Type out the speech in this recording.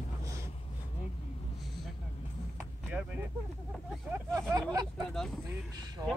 यार मैंने।